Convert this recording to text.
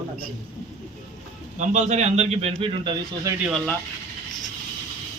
Compulsory అందరికీ benefit ఉంటుంది society వల్ల.